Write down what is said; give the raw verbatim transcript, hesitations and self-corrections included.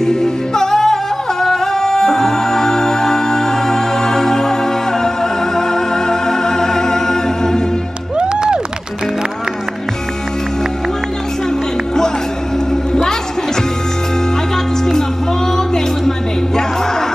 You wanna know something? What? Last Christmas, I got to spend the whole day with my baby. Yeah.